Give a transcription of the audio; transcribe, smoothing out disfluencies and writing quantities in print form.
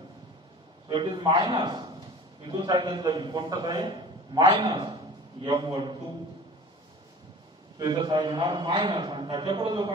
So it is minus, इथून sign घेतलं मी, कोणता sign? Minus M12. So इथं साईन होणार मायनस आणि त्याच्या पुढे जो.